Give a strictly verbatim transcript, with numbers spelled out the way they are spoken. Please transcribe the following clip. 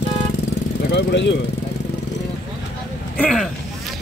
ଦେଖ।